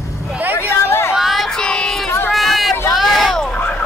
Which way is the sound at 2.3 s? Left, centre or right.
Centre.